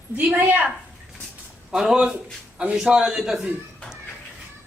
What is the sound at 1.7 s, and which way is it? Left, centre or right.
A man's voice, centre.